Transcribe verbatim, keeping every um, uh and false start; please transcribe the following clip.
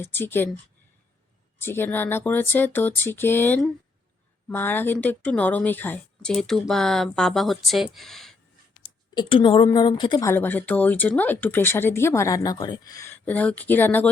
Chicken chicken রান্না করেছে। তো চিকেন মারা কিন্তু একটু নরমই খায়, যেহেতু বাবা হচ্ছে একটু নরম নরম খেতে ভালোবাসে, তো ওই জন্য একটু প্রেশারে দিয়ে মা রান্না করে। তো দেখো কী কী রান্না করে।